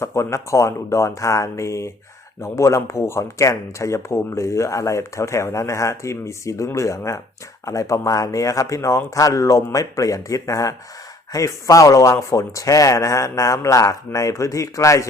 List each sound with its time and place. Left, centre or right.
0.0 s a man's voice: left